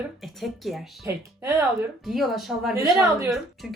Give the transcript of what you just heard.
Etek giyer. Peki. Neden ağlıyorum? Giyiyorlar şalvar. Neden ağlıyorum? Çünkü